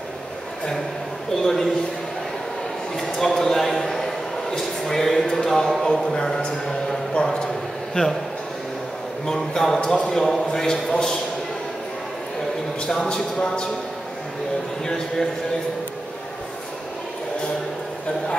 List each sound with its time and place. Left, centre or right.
1.4 s a man's voice: centre
3.0 s a sound: centre
6.0 s a man's voice: centre
9.2 s a man's voice: centre
12.8 s music: centre